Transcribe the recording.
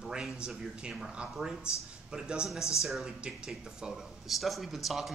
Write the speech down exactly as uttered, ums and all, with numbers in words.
Brains of your camera operates, but it doesn't necessarily dictate the photo. The stuff we've been talking